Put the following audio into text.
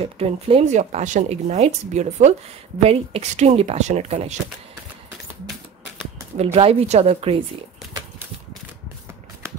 Twin flames, your passion ignites. Beautiful, very extremely passionate connection. Will drive each other crazy.